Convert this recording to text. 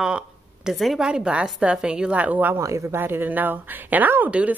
Does anybody buy stuff and you like, oh, I want everybody to know? And I don't do this.